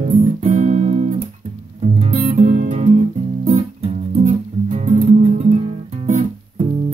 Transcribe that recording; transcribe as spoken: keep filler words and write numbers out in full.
(no speech)